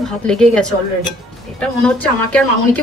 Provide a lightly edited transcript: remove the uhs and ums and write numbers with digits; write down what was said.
ভাত লেগে গেছে অলরেডি। এটা মনে হচ্ছে আমাকে আর মামুনিকে।